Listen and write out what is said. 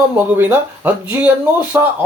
ಮಗುವಿನ ಅರ್ಜಿಯನ್ನು ಸಹ.